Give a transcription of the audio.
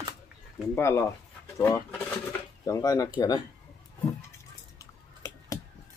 Mình ba là cho chẳng cái nó kia này.